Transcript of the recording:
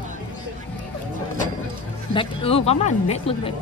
Back, ooh, why my neck look like?